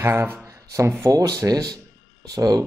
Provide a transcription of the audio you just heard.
Have some forces. So